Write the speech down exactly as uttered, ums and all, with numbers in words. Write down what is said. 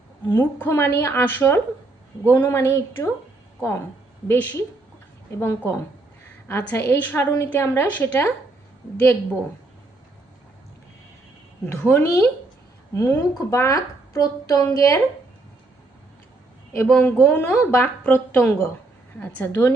মুখ্য মানে আসল, গৌণ মানে একটু কম, বেশি এবং কম। আচ্ছা, এই সারণীতে আমরা সেটা দেখব। ধ্বনি মুখ বাক প্রত্যঙ্গের এবং গৌণ বাক প্রত্যঙ্গ। আচ্ছা, ধ্বনি।